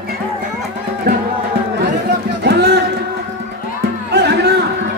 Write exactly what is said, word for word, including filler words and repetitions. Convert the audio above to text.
বললেন। ওই ভাগনা।